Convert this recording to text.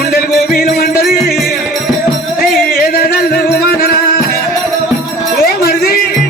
గుండెలు గోపీలు మంటది ఏదల్లు మనరా ఓ మరిది.